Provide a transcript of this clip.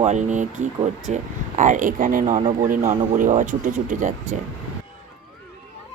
বল নিয়ে কি করছে। আর এখানে ননবুড়ি বাবা ছুটে ছুটে যাচ্ছে।